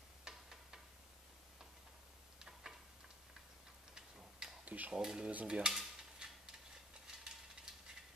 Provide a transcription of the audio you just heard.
So, auch die Schraube lösen wir.